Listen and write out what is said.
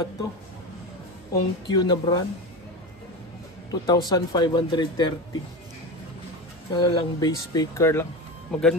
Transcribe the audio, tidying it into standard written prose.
Ito. Onkyo na brand. 2,530. Ano lang, base speaker lang. Maganda.